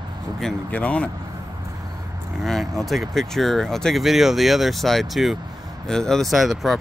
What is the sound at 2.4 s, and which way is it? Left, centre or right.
Speech, centre.